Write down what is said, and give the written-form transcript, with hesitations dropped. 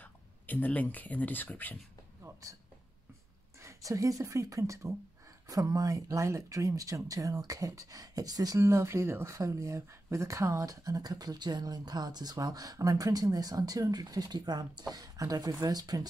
in the link in the description. So here's a free printable from my Lilac Dreams Junk Journal kit. It's this lovely little folio with a card and a couple of journaling cards as well. And I'm printing this on 250 gram, and I've reverse printed.